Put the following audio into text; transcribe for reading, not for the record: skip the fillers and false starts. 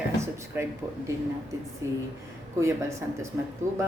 And subscribe po din natin si Kuya Val Santos Matuba.